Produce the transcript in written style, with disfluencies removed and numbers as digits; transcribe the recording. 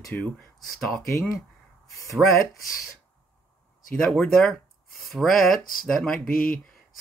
To stalking, threats. See that word there? Threats. That might be.